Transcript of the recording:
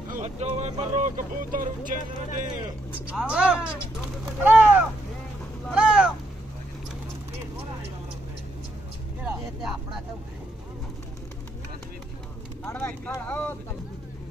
ہٹو وے مرو، کبوتر اچے نہ ݙے۔